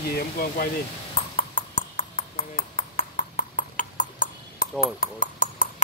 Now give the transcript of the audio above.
Gì em quay đi. Quay đi. Trời ơi.